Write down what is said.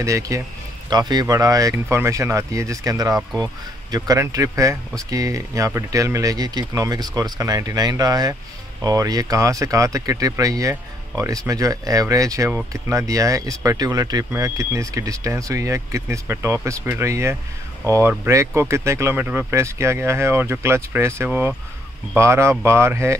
देखिए काफ़ी बड़ा एक इन्फॉर्मेशन आती है जिसके अंदर आपको जो करंट ट्रिप है उसकी यहाँ पे डिटेल मिलेगी कि इकोनॉमिक स्कोर इसका 99 रहा है और ये कहाँ से कहाँ तक की ट्रिप रही है और इसमें जो एवरेज है वो कितना दिया है, इस पर्टिकुलर ट्रिप में कितनी इसकी डिस्टेंस हुई है, कितनी इसमें टॉप स्पीड रही है और ब्रेक को कितने किलोमीटर पर प्रेस किया गया है और जो क्लच प्रेस है वो 12 बार है।